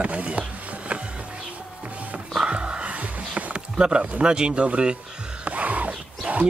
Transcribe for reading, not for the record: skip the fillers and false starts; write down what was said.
Tragedia. Naprawdę, na dzień dobry. Nie.